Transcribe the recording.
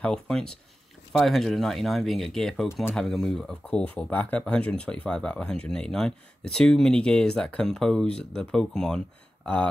Health points. 599 being a gear Pokemon, having a move of Call for Backup, 125 out of 189. The two mini gears that compose the Pokemon are